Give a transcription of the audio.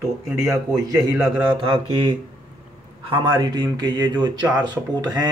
तो इंडिया को यही लग रहा था कि हमारी टीम के ये जो चार सपूत हैं।